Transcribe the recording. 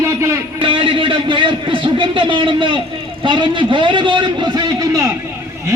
തൊഴിലാളികളുടെ വിയർപ്പ് സുഗന്ധമാണെന്ന് പറഞ്ഞ് ഘോരഘോരം പ്രസംഗിക്കുന്ന.